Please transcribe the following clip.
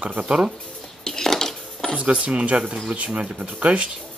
Încărcătorul. Sus găsim un jack de 3,5 mm pentru căști.